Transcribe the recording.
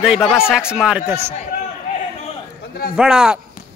بابا سکس مار ݙتس۔ بڑا۔